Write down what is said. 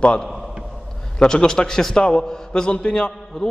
Padł. Dlaczegoż tak się stało? Bez wątpienia.